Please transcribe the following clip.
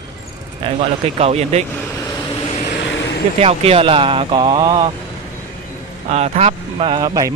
Đấy, gọi là cây cầu Yên Định. Tiếp theo kia là có tháp 7.